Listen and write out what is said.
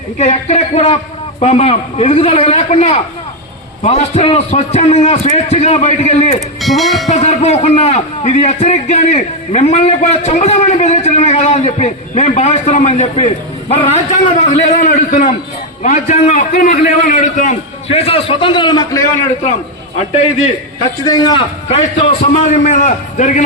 ఇంకా ఎక్కడ కూడా ఎదుగుదల లేకుండా పాస్టర్లు స్వచ్ఛందంగా స్వేచ్ఛగా బయటికి వెళ్ళి సువార్త జరపకుండా ఇది హెచ్చరికగాని మిమ్మల్ని కూడా చంపుదామని బెదిరించడమే కదా అని చెప్పి మేము భావిస్తున్నామని చెప్పి, మరి రాజ్యాంగం మాకు లేదా అని అడుగుతున్నాం, రాజ్యాంగం హక్కులు మాకు లేవని అడుగుతున్నాం, స్వేచ్ఛ స్వతంత్రాలు మాకు లేవని అడుగుతున్నాం. అంటే ఇది ఖచ్చితంగా క్రైస్తవ సమాజం మీద జరిగిన.